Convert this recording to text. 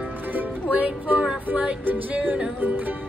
Waiting for our flight to Juneau.